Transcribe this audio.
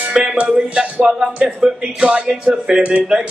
Memory, that's what I'm desperately trying to fill in the